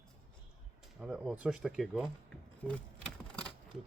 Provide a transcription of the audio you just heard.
Ale o, coś takiego. Tu.